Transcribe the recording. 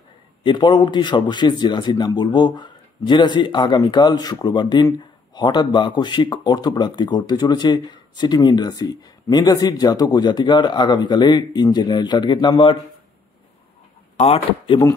এর পরবর্তী সর্বশেষ যে রাশির নাম বলবো, যে রাশি আগামীকাল শুক্রবার দিন হঠাৎ বা আকস্মিক অর্থপ্রাপ্তি ঘটতে চলেছে, সেটি মীন রাশি। মীন রাশির জাতক ও জাতিকার আগামীকালের in general target number 8 এবং